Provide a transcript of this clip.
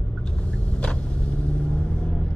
(no speech)